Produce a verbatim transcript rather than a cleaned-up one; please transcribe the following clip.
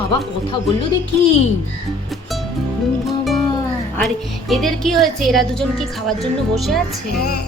বাবা কথা বললো দেখি। ও বাবা, আর এদের কি হয়েছে? এরা দুজন কি খাওয়ার জন্য বসে আছে?